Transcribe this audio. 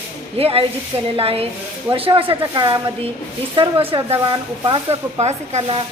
हे आयोजित केलेलं आहे. वर्षावासाच्या काळामध्ये ही सर्व श्रद्धावान उपासक उपासिकाला.